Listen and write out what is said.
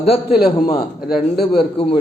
ലഹുമ, രണ്ടു പേർക്കും.